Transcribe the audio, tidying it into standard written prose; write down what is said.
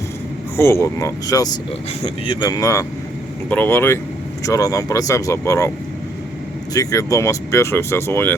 Холодно. Зараз їдемо на Бровари. Вчора нам прицеп забирав. Тільки вдома спешився, дзвонять.